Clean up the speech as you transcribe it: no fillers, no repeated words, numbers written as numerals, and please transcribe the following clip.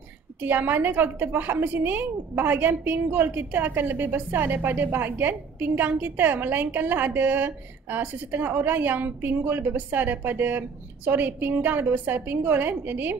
Okay, yang mana kalau kita faham di sini, bahagian pinggul kita akan lebih besar daripada bahagian pinggang kita. Melainkanlah ada sesetengah orang yang pinggul lebih besar daripada, sorry, pinggang lebih besar pinggul. Jadi